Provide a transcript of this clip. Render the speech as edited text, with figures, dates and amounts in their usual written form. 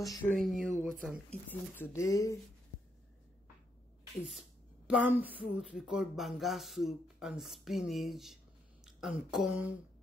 Showing you what I'm eating today. It's palm fruit we call banga soup and spinach and corn.